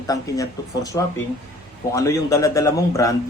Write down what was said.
Tangke niya for swapping, kung ano yung dala-dala mong brand.